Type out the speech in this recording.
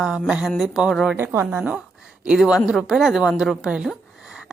Mehndi powder ఒకటే కొన్నాను. ఇది 100 రూపాయలు, అది 100 రూపాయలు.